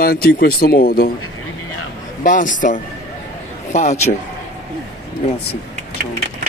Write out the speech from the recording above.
Avanti in questo modo. Basta. Pace. Grazie. Ciao.